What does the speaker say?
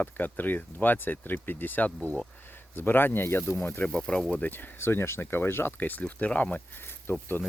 3,20, 3,50 було. Збирання, я думаю, треба проводити соняшниковою жаткою з люфтерами, тобто не